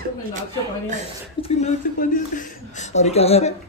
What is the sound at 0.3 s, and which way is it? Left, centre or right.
Speech, right.